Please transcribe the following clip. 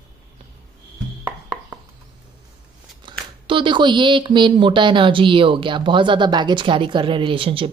तो देखो ये एक मेन मोटा एनर्जी ये हो गया, बहुत ज़्यादा बैगेज कैरी कर रहे हैं रिलेशनशिप।